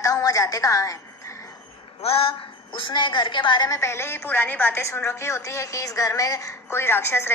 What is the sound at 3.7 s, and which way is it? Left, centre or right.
A woman's voice, left.